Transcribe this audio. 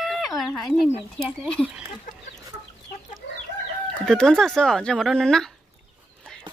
Ôi hãy nhìn nhìn thiệt đấy. Từ tuấn sao sợ cho mà đâu nữa nè.